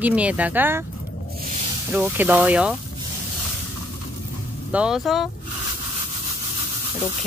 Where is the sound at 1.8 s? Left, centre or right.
Centre.